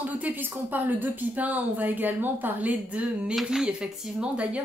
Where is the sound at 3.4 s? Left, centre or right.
Centre.